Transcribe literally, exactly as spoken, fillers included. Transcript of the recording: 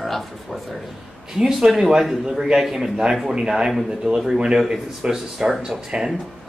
Or after four thirty. Can you explain to me why the delivery guy came at nine forty-nine when the delivery window isn't supposed to start until ten?